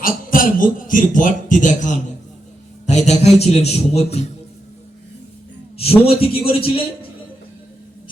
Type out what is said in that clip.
আত্মার মুক্তির পথটি দেখান। তাই দেখাইছিলেন সুমতি। সুমতি কি করেছিলেন?